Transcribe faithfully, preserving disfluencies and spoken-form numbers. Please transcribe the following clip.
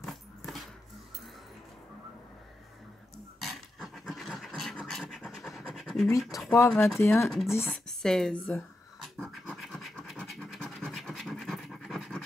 huit, trois, vingt et un, dix, seize.